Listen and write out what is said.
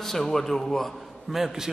से हुआ जो हुआ, मैं किसी।